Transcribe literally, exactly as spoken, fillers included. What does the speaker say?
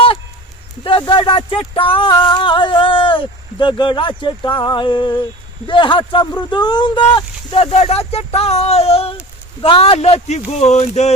दगडाचे टाळ, दगडाचे टाळ, देहाचा मृदुंग दगडाचे टाळ, घालती गोंधळ.